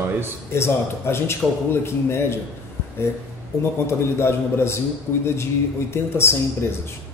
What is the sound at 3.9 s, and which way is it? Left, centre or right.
A man's voice, left.